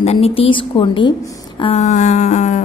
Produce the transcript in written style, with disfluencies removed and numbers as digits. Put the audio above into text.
దాన్ని తీసుకోండి.